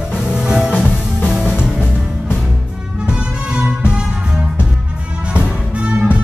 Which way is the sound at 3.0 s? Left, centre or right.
Centre.